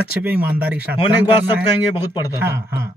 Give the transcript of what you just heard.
लक्ष्य पे ईमानदारी के साथ होने के बाद सब कहेंगे बहुत पढ़ता था। हाँ।